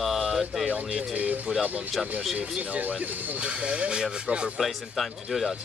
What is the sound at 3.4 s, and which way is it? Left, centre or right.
Speech, right.